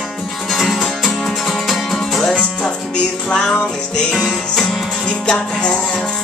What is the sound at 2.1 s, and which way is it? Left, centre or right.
Music, centre.